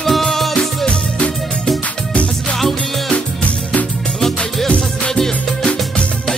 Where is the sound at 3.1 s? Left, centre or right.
Left.